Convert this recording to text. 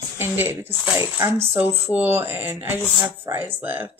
End it because like I'm so full and I just have fries left.